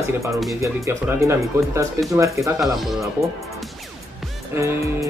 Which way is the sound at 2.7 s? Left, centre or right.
Centre.